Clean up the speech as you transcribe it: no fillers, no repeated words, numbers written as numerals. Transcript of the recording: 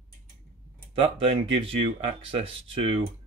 That then gives you access to